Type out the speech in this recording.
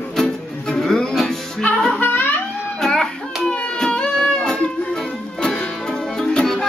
Lucy.